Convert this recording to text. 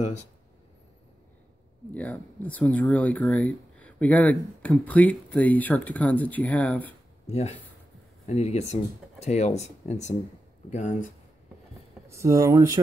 Those. Yeah, this one's really great. We gotta complete the Sharkticons that you have. Yeah, I need to get some tails and some guns. So I want to show